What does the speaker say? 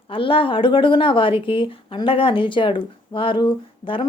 అల్లాహ్ అడుగడుగునా వారికి అండగా నిలిచాడు. వారు ధర్మ.